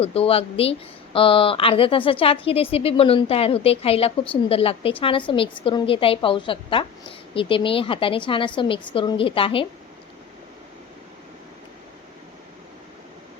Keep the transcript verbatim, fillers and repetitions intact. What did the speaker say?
होतो. अगदी अर्ध्या तासाच्या आत ही रेसिपी बनवून तयार होते. खायला खूप सुंदर लागते. छान असं मिक्स करून घेत आहे, पाहू शकता. इथे मी हाताने छान असं मिक्स करून घेत आहे.